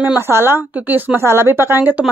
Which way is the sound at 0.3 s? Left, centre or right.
Right.